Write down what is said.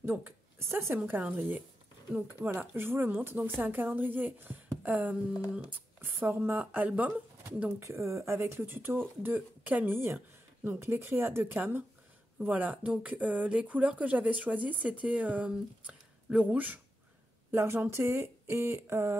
Donc ça c'est mon calendrier. Donc voilà, je vous le montre. Donc c'est un calendrier format album, donc avec le tuto de Camille, donc les créas de Cam. Voilà, donc les couleurs que j'avais choisies, c'était le rouge, l'argenté et